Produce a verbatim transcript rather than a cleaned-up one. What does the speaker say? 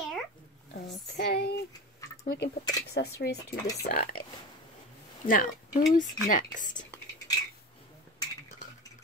Okay, we can put the accessories to the side. Now, who's next?